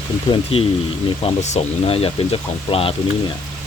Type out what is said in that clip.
เพื่อนๆที่มีความประสงค์นะอยากเป็นเจ้าของปลาตัวนี้เนี่ย